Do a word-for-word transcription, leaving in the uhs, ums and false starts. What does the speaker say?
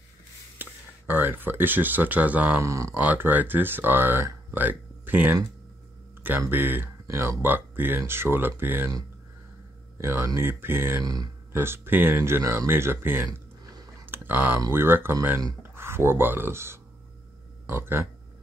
All right, for issues such as um arthritis or like pain, can be, you know, back pain, shoulder pain, you know, knee pain, just pain in general, major pain. Um, we recommend four bottles. Okay.